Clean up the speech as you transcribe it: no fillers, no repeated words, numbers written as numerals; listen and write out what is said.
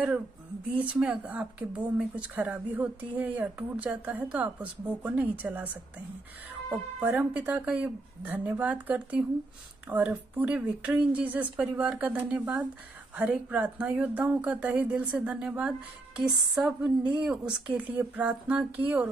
अगर बीच में आपके बो में कुछ खराबी होती है या टूट जाता है तो आप उस बो को नहीं चला सकते हैं। और परम पिता का ये धन्यवाद करती हूँ और पूरे विक्ट्री इन जीसस परिवार का धन्यवाद, हर एक प्रार्थना योद्धाओं का तहे दिल से धन्यवाद कि सब ने उसके लिए प्रार्थना की और।